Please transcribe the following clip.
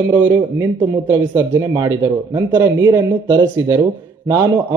ರವರು ನಿಂತು ಮೂತ್ರ ವಿಸರ್ಜನೆ ಮಾಡಿದರು. ನಂತರ ನೀರನ್ನು ತರಿಸಿದರು. ನಾನು.